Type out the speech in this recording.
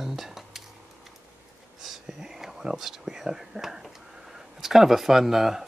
Let's see, what else do we have here? It's kind of a fun